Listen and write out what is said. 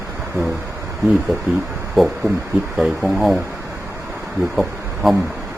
มีสติควบคุมจิตใจของเฮาอยู่กับธรรม